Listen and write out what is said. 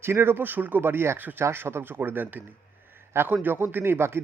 চীনের ওপর শুল্ক বাড়িয়ে 104% করে দেন তিনি। এখন যখন তিনি বাকি